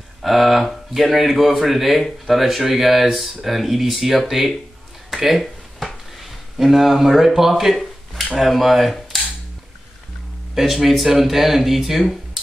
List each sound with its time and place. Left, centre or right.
0.2 s speech: centre
5.1 s a sound: centre
6.6 s speech: centre
10.5 s speech: centre